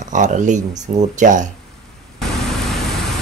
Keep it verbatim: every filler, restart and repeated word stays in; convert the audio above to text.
អត់លីងស្ងួតចាយ។